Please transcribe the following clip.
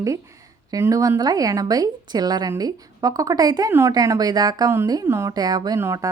280 చిల్లరండి. ఒక్కొక్కటి అయితే 180 దాకా ఉంది, 150, 100.